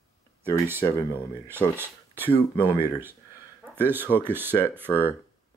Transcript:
37 millimeters. So it's 2 millimeters. This hook is set for